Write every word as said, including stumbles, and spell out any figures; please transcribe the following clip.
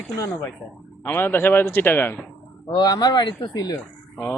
কোনানো ভাই? আমার দেশের বাড়ি তো চিটাগাং। ও, আমার বাড়ি তো ছিল। ও।